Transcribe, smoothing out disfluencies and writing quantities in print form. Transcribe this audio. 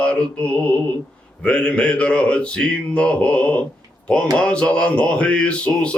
Нарду, вельми дорогоцінного, помазала ноги Ісуса.